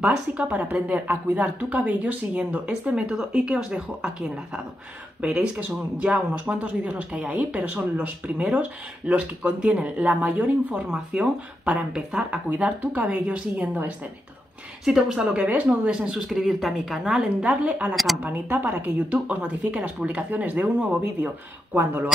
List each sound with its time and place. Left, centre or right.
0.0 s speech: centre
5.2 s a woman's voice: centre
17.9 s a woman's voice: centre
18.2 s a woman's voice: right